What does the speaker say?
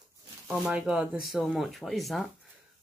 Oh my god, there's so much. What is that?